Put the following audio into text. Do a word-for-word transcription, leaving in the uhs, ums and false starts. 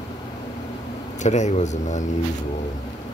Today was an unusual.